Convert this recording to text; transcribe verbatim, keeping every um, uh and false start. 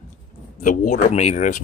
The water meter is